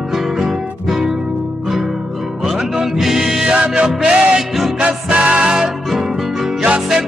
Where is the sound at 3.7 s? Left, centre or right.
Right.